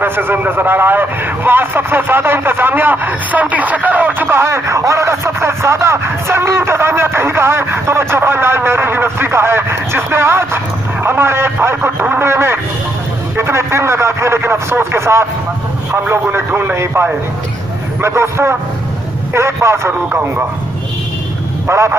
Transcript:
Racism नजर आ रहा है। वहां सबसे ज्यादा इंतजामिया संघ की शिकार हो चुका है और अगर सबसे ज्यादा संघी इंतजामिया कहीं का है तो वह जवाहरलाल नेहरू यूनिवर्सिटी का है, जिसने आज हमारे एक भाई को ढूंढने में इतने दिन लगा दिए, लेकिन अफसोस के साथ हम लोग उन्हें ढूंढ नहीं पाए। मैं दोस्तों एक बात जरूर कहूंगा, बड़ा भाई।